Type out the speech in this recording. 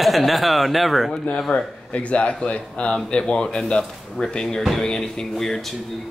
No, never. Would never. Exactly. It won't end up ripping or doing anything weird to the